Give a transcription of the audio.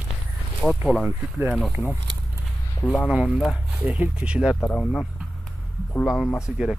Ot olan sütleğen otunun kullanımında ehil kişiler tarafından kullanılması gerek.